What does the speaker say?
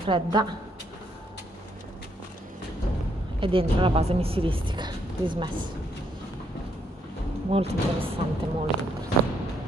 Fredda e dentro la base missilistica dismessa. Molto interessante, molto interessante.